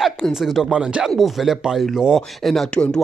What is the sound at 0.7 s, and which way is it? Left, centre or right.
Speech, right.